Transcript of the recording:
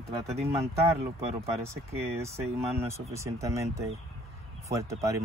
Traté de imantarlo, pero parece que ese imán no es suficientemente fuerte para